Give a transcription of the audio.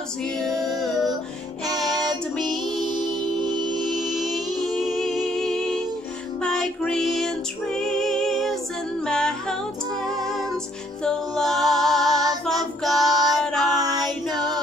You and me. By green trees and mountains, the love of God I know.